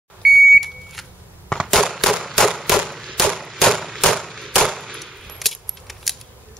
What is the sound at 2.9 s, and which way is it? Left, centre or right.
Gunshot, centre.